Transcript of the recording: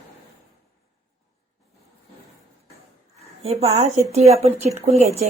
हे पहा, असे तीळ आपण चिटकून घ्यायचे.